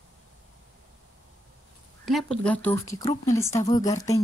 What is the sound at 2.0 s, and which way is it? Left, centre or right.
Speech, centre.